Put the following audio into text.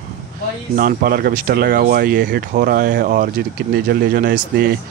Non parlour का pistol लगा हुआ है, ये हिट हो रहा है और कितनी जल्दी जो है इसने।